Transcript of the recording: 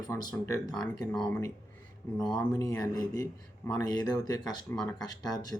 Funds ఉంటే దానికి nominee అనేది మన ఏదైతే మన కష్టార్జితం.